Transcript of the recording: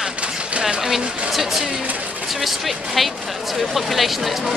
I mean, to restrict paper to a population that's more